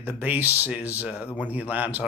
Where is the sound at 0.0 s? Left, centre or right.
Right.